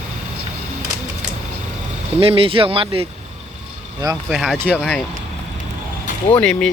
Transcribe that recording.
ไม่มีเชือกมัดอีก เดี๋ยวไปหาเชือกให้ โอ้นี่มี